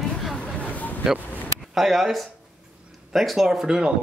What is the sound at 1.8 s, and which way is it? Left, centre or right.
A woman's voice, centre.